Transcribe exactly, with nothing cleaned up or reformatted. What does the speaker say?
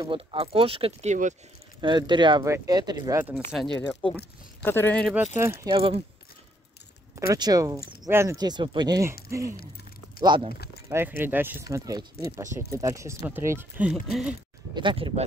Вот окошко такие вот э, дырявые. Это, ребята, на самом деле, которые, ребята, я вам... Короче, я надеюсь, вы поняли. Ладно, поехали дальше смотреть. Или пошлите дальше смотреть. Итак, ребята.